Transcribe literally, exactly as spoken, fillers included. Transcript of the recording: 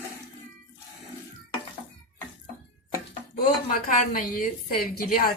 Bu makarnayı sevgili